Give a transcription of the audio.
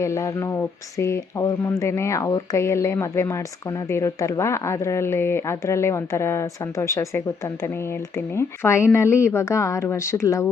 ಎಲ್ಲರನ್ನೂ ಒಪ್ಪಿಸಿ ಅವ್ರ ಮುಂದೆನೇ ಅವ್ರ ಕೈಯಲ್ಲೇ ಮದುವೆ ಮಾಡಿಸ್ಕೊಳೋದು ಇರುತ್ತಲ್ವ, ಅದರಲ್ಲೇ ಒಂಥರ ಸಂತೋಷ ಸಿಗುತ್ತಂತಲೇ ಹೇಳ್ತೀನಿ. ಫೈನಲಿ ಇವಾಗ 6 ವರ್ಷದ ಲವ್.